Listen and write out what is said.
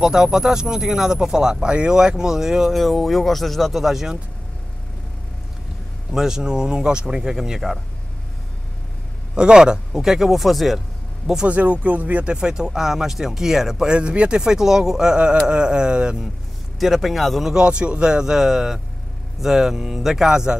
Voltava para trás porque eu não tinha nada para falar. Pá, eu é como eu gosto de ajudar toda a gente, mas não gosto que brinquem com a minha cara. Agora, o que é que eu vou fazer? Vou fazer o que eu devia ter feito há mais tempo, que era, devia ter feito logo ter apanhado o negócio da casa.